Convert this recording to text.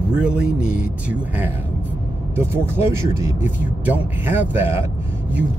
Really need to have the foreclosure deed. If you don't have that, you